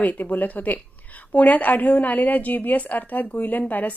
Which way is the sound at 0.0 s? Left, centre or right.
Left.